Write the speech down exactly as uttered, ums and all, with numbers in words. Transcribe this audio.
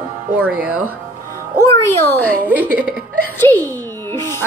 Oreo. Oreo! Jeez.